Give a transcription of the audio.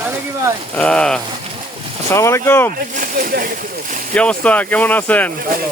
আসসালামু আলাইকুম, কি অবস্থা, কেমন আছেন?